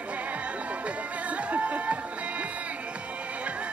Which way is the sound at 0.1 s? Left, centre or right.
Right.